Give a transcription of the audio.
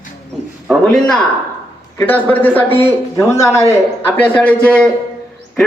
मुलींना क्रीडा स्पर्धेसाठी घेऊन जाणारे आपल्या शाळेचे.